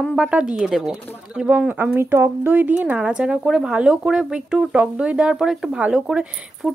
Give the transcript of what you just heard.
বাটা দিয়ে দেবো এবং আমি টক দই দিয়ে নাড়াচাড়া করে ভালো করে একটু টক দই দেওয়ার পর একটু ভালো করে।